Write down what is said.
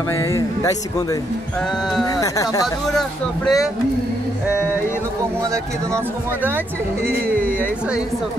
Também aí, 10 segundos aí. Etapa dura, sofrer, ir no comando aqui do nosso comandante e é isso aí, sofrer.